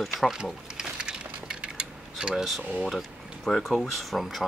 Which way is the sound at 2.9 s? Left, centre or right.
Centre.